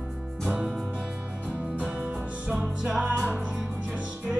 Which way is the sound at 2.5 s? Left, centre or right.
Centre.